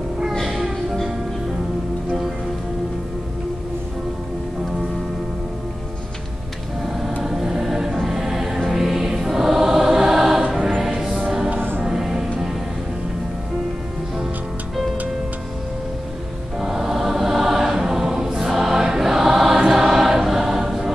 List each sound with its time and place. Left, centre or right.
0.4 s music: centre
6.9 s vehicle: centre
7.2 s choir: centre
8.1 s music: centre
16.5 s choir: centre